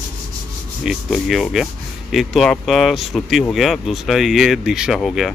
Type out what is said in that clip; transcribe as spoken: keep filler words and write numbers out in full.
एक तो ये हो गया, एक तो आपका श्रुति हो गया, दूसरा ये दीक्षा हो गया।